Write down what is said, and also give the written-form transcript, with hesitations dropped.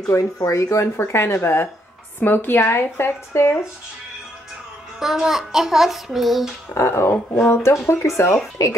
Going for? You going for kind of a smoky eye effect there? Mama, it hurts me. Uh-oh. Well, don't poke yourself. There you